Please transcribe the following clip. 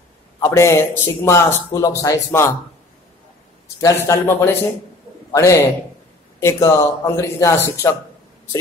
આપણે sigma school of સાયન્સમાં 12th સ્ટાન્ડર્ડમાં ભણે છે અને એક અંગ્રેજીના શિક્ષક.